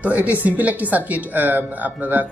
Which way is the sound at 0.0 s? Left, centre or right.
Right.